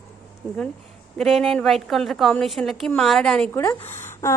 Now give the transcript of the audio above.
ఇదిగోండి, green and white colour కాంబినేషన్లకి మారడానికి కూడా.